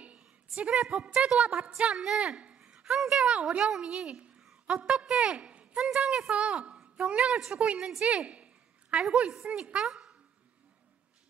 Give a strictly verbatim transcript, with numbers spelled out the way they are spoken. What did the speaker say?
지금의 법제도와 맞지 않는 한계와 어려움이 어떻게 현장에서 영향을 주고 있는지 알고 있습니까?